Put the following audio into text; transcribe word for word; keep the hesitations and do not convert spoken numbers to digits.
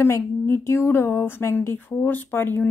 Magnitude of magnetic force per unit.